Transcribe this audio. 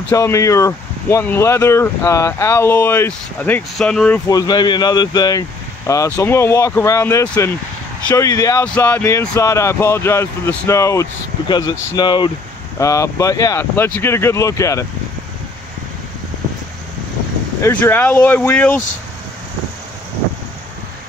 Telling me you were wanting leather, alloys. I think sunroof was maybe another thing. So I'm going to walk around this and show you the outside and the inside. I apologize for the snow. It's because it snowed. But yeah, let you get a good look at it. There's your alloy wheels.